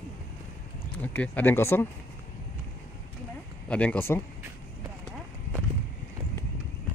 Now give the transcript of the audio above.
Oke, ada yang kosong? Gimana? Ada yang kosong?